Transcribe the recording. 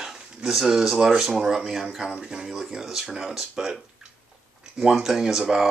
This is a letter someone wrote me. I'm kind of going to be looking at this for notes, but one thing is about